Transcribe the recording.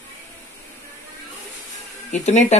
इतने।